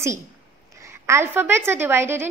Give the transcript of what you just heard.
See, alphabets are divided